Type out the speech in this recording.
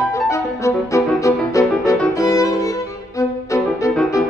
(no speech)